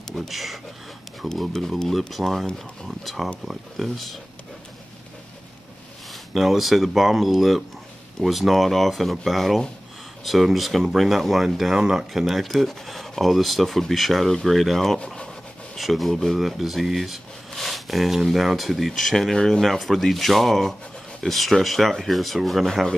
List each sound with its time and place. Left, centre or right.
0.1 s speech: centre
6.3 s speech: centre
15.0 s speech: centre
15.7 s speech: centre